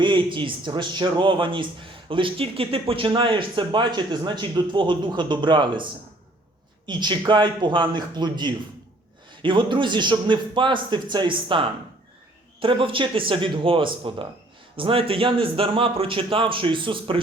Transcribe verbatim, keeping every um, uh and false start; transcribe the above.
Розбитість, розчарованість. Лиш тільки ти починаєш це бачити, значить, до твого духа добралися. І чекай поганих плодів. І от, друзі, щоб не впасти в цей стан, треба вчитися від Господа. Знаєте, я не здарма прочитав, що Ісус прийшов.